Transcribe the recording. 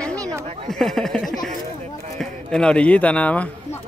En la orillita nada más.